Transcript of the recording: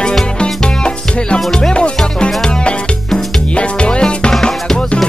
Se la volvemos a tocar. Y esto es para que la goce.